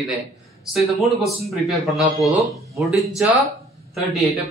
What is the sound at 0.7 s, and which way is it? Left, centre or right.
Speech, centre.